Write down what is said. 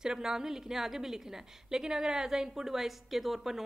सिर्फ नाम नहीं लिखना है, आगे भी लिखना है। लेकिन अगर as a input device के तौर पर।